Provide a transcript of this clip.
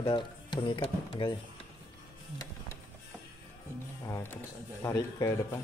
Ada pengikat enggak ya? Nah, tarik ke depan.